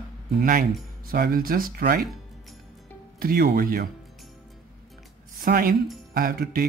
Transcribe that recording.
9. So I will just write 3 over here. Sine, I have to take